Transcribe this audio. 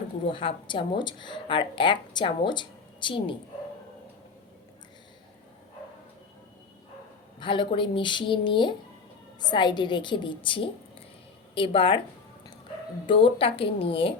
গুঁড়ো হাফ চামচ আর 1 চামচ চিনি। ভালো করে মিশিয়ে নিয়ে সাইডে রেখে দিচ্ছি। এবার ডোটাকে নিয়ে।